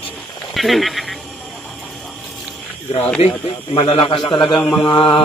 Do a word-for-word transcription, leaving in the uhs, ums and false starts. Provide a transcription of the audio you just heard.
Grabe, malalakas talagang mga